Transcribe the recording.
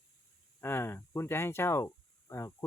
คุณจะให้เช่าคุณ